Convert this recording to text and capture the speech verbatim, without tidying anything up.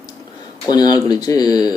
கொஞ்ச நாள் கழித்து.